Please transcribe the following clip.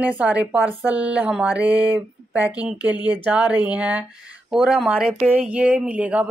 इतने सारे पार्सल हमारे पैकिंग के लिए जा रहे हैं और हमारे पे ये मिलेगा।